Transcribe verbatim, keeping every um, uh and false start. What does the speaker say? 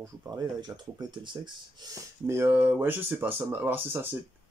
Je vous parlais, là, avec la trompette et le sexe. Mais euh, ouais, je sais pas, ça m'a. Voilà, c'est ça, c'est.